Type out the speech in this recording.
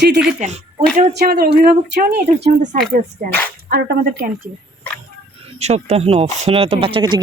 3 থেকে 10। ওইটা হচ্ছে আমাদের অভিভাবক ছাউনি, এটা হচ্ছে আমাদের সাইকেল স্ট্যান্ড, আর ওটা আমাদের ক্যান্টিন। সব তো এখন অফ, নাহলে তো বাচ্চা কাচ্চা।